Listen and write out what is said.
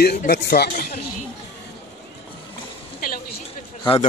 مدفع، هذا.